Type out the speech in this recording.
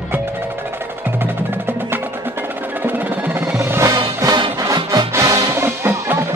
(no speech)